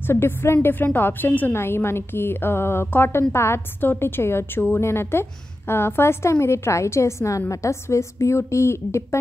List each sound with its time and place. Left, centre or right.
0.0 s a woman's voice: left